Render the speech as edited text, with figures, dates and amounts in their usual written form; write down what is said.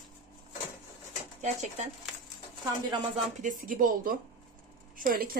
Gerçekten tam bir Ramazan pidesi gibi oldu. Şöyle.